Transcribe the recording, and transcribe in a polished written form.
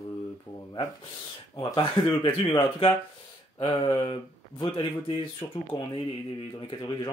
Voilà. On va pas développer là-dessus, mais voilà, en tout cas, allez voter, surtout quand on est dans les catégories des gens.